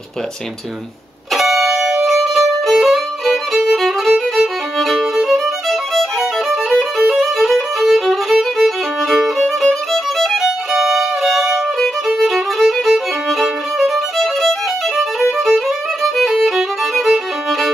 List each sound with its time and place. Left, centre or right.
1.3 s music: centre
2.0 s violin: centre
15.3 s music: centre